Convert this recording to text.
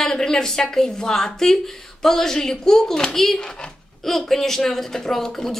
Например, всякой ваты, положили куклу и, ну, конечно, вот эта проволока будет.